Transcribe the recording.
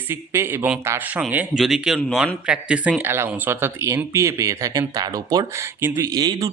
Basic pay এবং তার সঙ্গে যদি কেউ নন প্র্যাকটিসিং অ্যালাউন্স অর্থাৎ এনপিএ পেয়ে থাকেন তার উপর। কিন্তু এই দুটো।